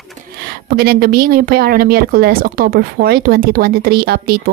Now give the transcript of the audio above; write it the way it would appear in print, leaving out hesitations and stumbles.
Magandang gabi, ngayon po ay araw na Miyerkules, October 4, 2023. Update po.